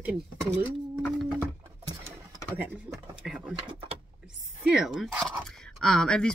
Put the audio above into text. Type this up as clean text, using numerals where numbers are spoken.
Glue. Okay, I have one. So, I have these.